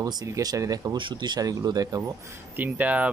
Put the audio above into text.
সিল্কের শাড়ি দেখাবো, সুতি শাড়িগুলো দেখাবো। তিনটা।